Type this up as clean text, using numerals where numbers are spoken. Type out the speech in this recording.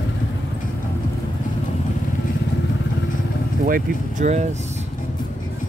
The way people dress.